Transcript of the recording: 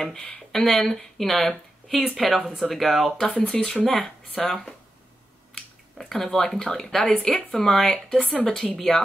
And then, you know, he's paired off with this other girl. Stuff ensues from there. So that's kind of all I can tell you. That is it for my December TBR.